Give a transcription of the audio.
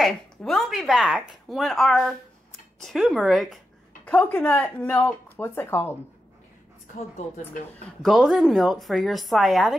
Okay, we'll be back when our turmeric coconut milk, what's it called? It's called golden milk. Golden milk for your sciatic.